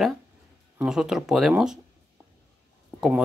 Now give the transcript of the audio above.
Nosotros podemos, como